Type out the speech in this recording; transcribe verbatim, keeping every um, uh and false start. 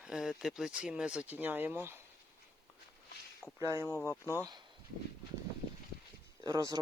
Теплиці ми затіняємо, купляємо вапно, розробляємо.